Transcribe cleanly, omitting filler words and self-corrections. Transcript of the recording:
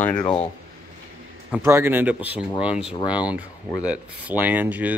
At all. I'm probably gonna end up with some runs around where that flange is.